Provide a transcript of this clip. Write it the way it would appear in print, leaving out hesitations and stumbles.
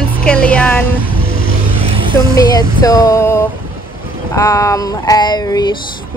Scallion, tomato, Irish.